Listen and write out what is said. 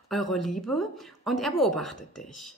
Eurer Liebe und er beobachtet dich.